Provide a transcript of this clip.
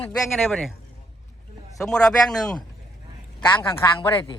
แบ่งยังไงบ่นี่ สมมุติว่าแบ่งหนึ่ง กลางข้างๆ บ่ได้ติ